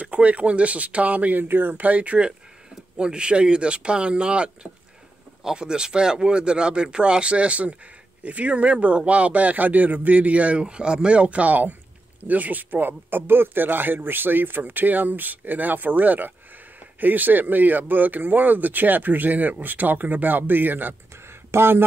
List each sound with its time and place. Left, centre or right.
0.0 s speech: right
21.5 s speech: right